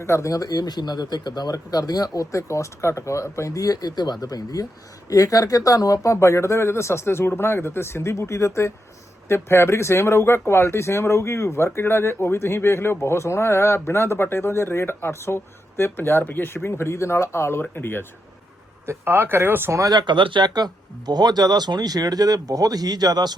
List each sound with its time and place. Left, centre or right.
0.0 s speech: left
2.3 s speech: left
18.9 s speech: right
19.9 s speech: right